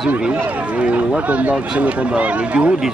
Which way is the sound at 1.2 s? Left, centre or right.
Right.